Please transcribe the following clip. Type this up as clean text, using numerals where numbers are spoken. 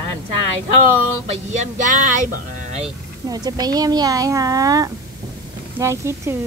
านชายทองไปเยี่ยมยายบ่อาย หนูจะไปเยี่ยมยายฮะ ยายคิดถึ